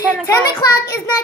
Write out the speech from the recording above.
10 o'clock is next.